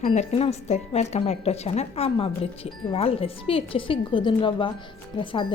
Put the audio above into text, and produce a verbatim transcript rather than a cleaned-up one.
అందరికీ నమస్తే, welcome back to channel అమ్మ అభిరుచి. ఇవాళ రెసిపీ వచ్చేసి గోధుమ రవ్వ ప్రసాదం.